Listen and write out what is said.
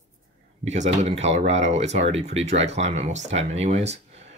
Because I live in Colorado, it's already pretty dry climate most of the time anyways.